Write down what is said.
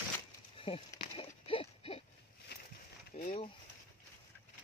Phiếu.